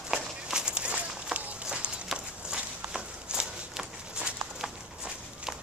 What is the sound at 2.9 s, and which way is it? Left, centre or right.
Walk, centre.